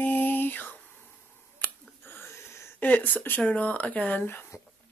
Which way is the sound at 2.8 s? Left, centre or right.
Left.